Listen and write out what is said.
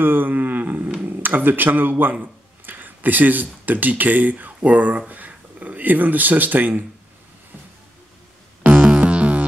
Of the channel 1. This is the decay or even the sustain.